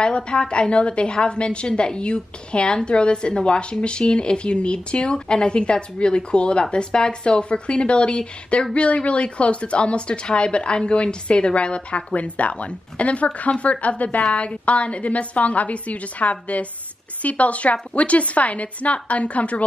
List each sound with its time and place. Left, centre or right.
0.0 s a woman's voice: left